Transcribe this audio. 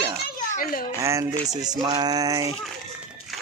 Hello. And this is my